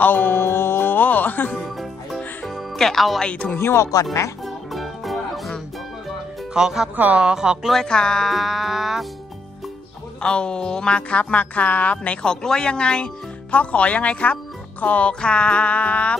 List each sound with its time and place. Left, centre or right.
0.0 s music: left
1.6 s music: centre
3.5 s speech: left
3.9 s speech: left
4.5 s music: centre
6.5 s speech: centre
7.6 s music: centre
10.2 s speech: centre